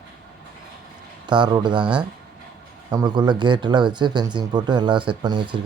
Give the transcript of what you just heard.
தார் ரோடு தாங்க. நம்மளுக்குள்ள கேட்டெல்லாம் வச்சு ஃபென்சிங் போட்டு எல்லாம் செட் பண்ணி வச்சுருக்கு.